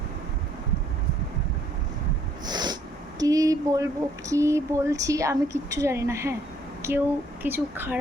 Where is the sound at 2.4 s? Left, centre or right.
Centre.